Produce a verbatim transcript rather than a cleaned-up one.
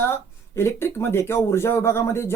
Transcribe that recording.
इलेक्ट्रिकमध्ये किंवा ऊर्जा विभागामध्ये.